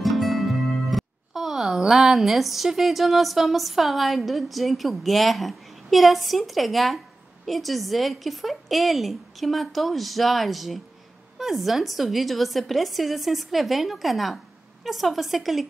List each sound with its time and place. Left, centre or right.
0.0 s a woman's voice: centre